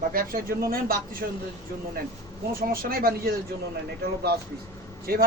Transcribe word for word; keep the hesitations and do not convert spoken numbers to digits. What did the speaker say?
বা ব্যবসার জন্য নেন বা আত্মীয় স্বজনদের জন্য নেন, কোনো সমস্যা নাই, বা নিজেদের জন্য নেন। এটা হলো ব্লাউজ পিস। যেভাবে।